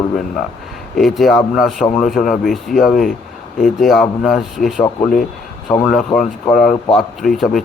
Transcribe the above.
করবেন না। এতে আপনার সমালোচনা বেশি হবে, এতে আপনার সকলে সমালোচনা করার পাত্র হিসাবে।